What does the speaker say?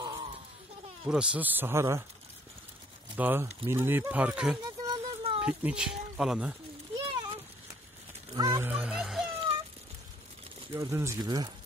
Burası Sahara Dağı Milli Parkı piknik alanı. Gördüğünüz gibi.